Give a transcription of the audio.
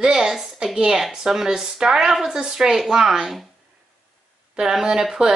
This again. So I'm going to start off with a straight line, but I'm going to put